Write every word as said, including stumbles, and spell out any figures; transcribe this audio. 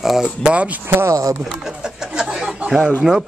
Uh, Bob's Pub has no